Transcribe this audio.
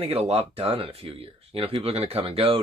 To get a lot done in a few years. You know, people are going to come and go.